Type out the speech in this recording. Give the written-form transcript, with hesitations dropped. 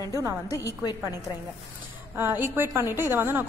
ரெண்டும் நான் வந்து ஈக்குவேட் பண்ணிக்கிறேங்க. ஈக்குவேட் பண்ணிவிட்டு இதை வந்து நான்